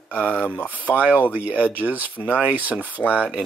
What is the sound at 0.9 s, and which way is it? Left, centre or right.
Speech, right.